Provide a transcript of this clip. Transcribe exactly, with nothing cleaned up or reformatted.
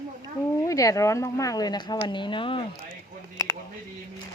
อุ้ยแดดร้อนมากๆเลยนะคะ วันนี้เนาะ คนดีคนไม่ดีมี